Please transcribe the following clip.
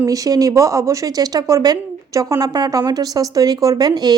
মিশিয়ে নিব। অবশ্যই চেষ্টা করবেন যখন আপনারা টমেটোর সস তৈরি করবেন এই